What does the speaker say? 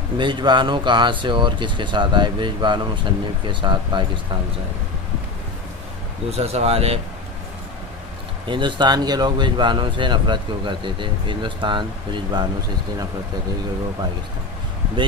Bridge Bano कहाँ से और किसके साथ आए? ब्रिज बानो मुसन्निफ़ के साथ पाकिस्तान से आए। दूसरा सवाल है, हिंदुस्तान के लोग ब्रिज बानो से नफ़रत क्यों करते थे? हिंदुस्तान ब्रिज बानो से इसलिए नफ़रत करते थे क्योंकि वो पाकिस्तान। ब्रिज।